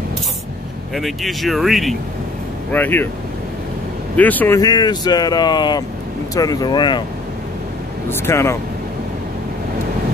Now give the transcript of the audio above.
And it gives you a reading right here. This one here is at, let me turn this around. It's kind of.